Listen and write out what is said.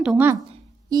동안 이